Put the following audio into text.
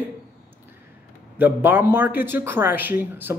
The bond markets are crashing. Some